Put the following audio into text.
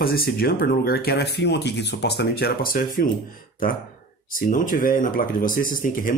Fazer esse jumper no lugar que era F1 aqui, que supostamente era para ser F1, tá? Se não tiver aí na placa de vocês, vocês têm que